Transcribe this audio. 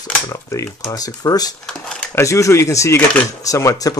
Let's open up the plastic first. As usual, you can see you get the somewhat typical